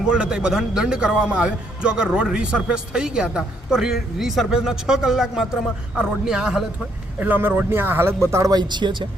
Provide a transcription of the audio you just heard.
Involve હતા એ બધાને દંડ કરવામાં આવે. જો અગર રોડ રીસર્ફેસ થઈ ગયા હતા તો રીસર્ફેસના 6 કલાક માત્રમાં આ રોડની આ હાલત હોય, એટલે અમે રોડની આ હાલત બતાડવા ઈચ્છીએ છીએ.